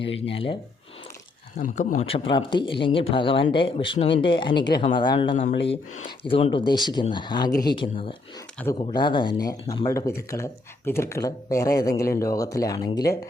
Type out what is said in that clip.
കഴിഞ്ഞാൽ നമുക്ക് മോക്ഷപ്രാപ്തി അല്ലെങ്കിൽ ഭഗവാന്റെ വിഷ്ണുവിന്റെ അനുഗ്രഹം, അതാണല്ലോ നമ്മൾ ഈ ഇതുകൊണ്ട് ഉദ്ദേശിക്കുന്നത്, ആഗ്രഹിക്കുന്നത്. അതുകൂടാതെ തന്നെ നമ്മളുടെ പിതൃക്കൾ വേറെ ഏതെങ്കിലും ലോകത്തിലാണെങ്കിൽ.